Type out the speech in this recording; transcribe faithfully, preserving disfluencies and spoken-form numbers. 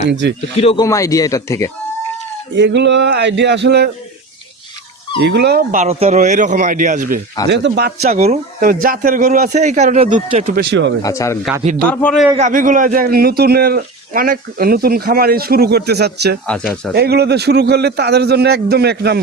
জি। তো কিরকম আইডিয়া এটার থেকে? এগুলো আইডিয়া আসলে এগুলো বারো তেরো এরকম আইডিয়া আসবে, আচ্ছা। যেহেতু বাচ্চা গরু, তবে জাতের গরু আছে, এই কারণে দুধটা একটু বেশি হবে। আচ্ছা, আর গাভীর দুধ? তারপরে গাভীগুলো যে নতুনের অনেক নতুন খামারি শুরু করতে চাচ্ছে, আচ্ছা আচ্ছা আচ্ছা। এইগুলোতে শুরু করলে তাদের জন্য একদম এক নাম্বার।